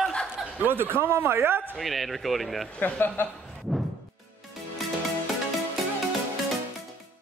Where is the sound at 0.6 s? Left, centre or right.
Right.